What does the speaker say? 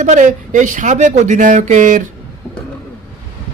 পারে এই সাবেক অধিনায়কের।